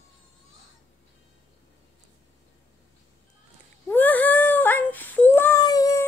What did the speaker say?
Woohoo! I'm flying!